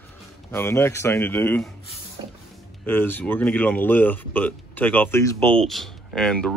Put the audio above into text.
Now the next thing to do is we're gonna get it on the lift, but take off these bolts and the